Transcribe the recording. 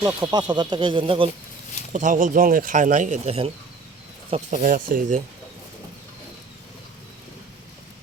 1,05,000 টাকা। এই যে দেখুন, কোথাও জঙে খায় নাই, এই দেখেন চকচকে আছে এই যে।